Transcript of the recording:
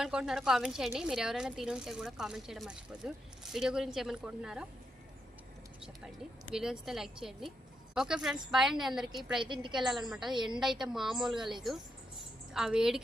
అనుకుంటున్నారో కామెంట్ చేయండి. మీరు ఎవరైనా తినుంటే కూడా కామెంట్ చేయడం మర్చిపోద్దు. వీడియో గురించి ఏమనుకుంటున్నారో చెప్పండి. వీడియో ఇస్తే లైక్ చేయండి. Okay friends, bye అండి అందరికీ. ఇప్పుడైతే ఇంటికి వెళ్ళాలన్నమాట. ఎండ అయితే మామూలుగా లేదు. ఆ వేడికి.